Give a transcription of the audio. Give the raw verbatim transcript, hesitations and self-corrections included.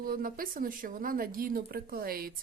Було написано, що вона надійно приклеюється.